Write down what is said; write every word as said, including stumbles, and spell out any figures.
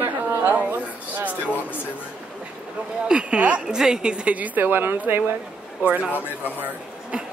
Oh. Still want me the same way? He said you still want him the same way? Or not? Still want me if I'm married?